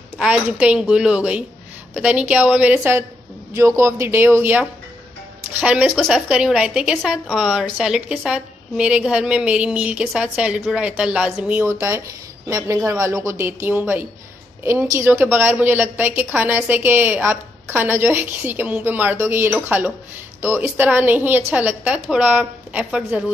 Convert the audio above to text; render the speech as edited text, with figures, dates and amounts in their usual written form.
आज कहीं गुल हो गई, पता नहीं क्या हुआ मेरे साथ, joke of the day हो गया। खैर मैं इसको सर्व कर रही हूँ रायते के साथ और सैलड के साथ। मेरे घर में मेरी मील के साथ सैलड और रायता लाजमी होता है, मैं अपने घर वालों को देती हूँ भाई। इन चीज़ों के बगैर मुझे लगता है कि खाना ऐसे कि आप खाना जो है किसी के मुंह पे मार दोगे ये लो खा लो, तो इस तरह नहीं अच्छा लगता, थोड़ा एफर्ट ज़रूरी।